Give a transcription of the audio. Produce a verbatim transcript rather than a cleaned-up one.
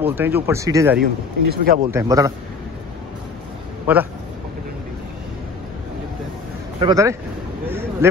बोलते हैं जो ऊपर सीढ़ियाँ जा रही है उनको इंग्लिश में क्या बोलते हैं, बताना, बता, अरे बता रे।